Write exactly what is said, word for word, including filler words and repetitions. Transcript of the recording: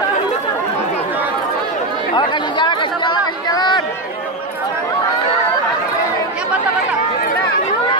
Oh, kasih jalan, kasih jalan, kasih jalan. Ya, patah, patah.